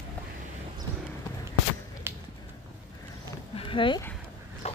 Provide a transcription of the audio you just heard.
Right?